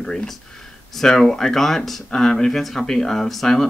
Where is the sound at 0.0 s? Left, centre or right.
Centre.